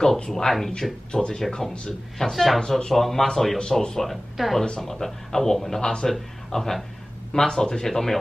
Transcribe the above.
够阻碍你去做这些控制，像说 muscle 有受损或者什么的。那我们的话是 OK，muscle 这些都没有。